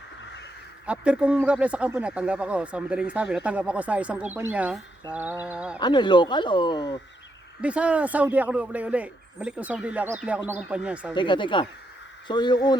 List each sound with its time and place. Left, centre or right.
0.9 s speech: centre
5.1 s a sound: centre
5.5 s speech: centre
5.8 s speech: centre
7.6 s speech: centre
11.1 s speech: left